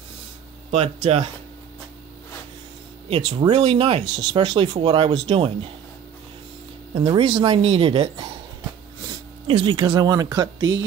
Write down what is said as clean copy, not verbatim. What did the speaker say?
But it's really nice, especially for what I was doing. And the reason I needed it is because I want to cut